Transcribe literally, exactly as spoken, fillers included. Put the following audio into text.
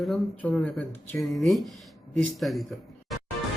চলুন এবার জেনে নিই বিস্তারিত।